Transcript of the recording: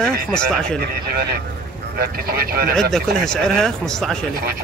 15,000. العدة كلها سعرها 15,000.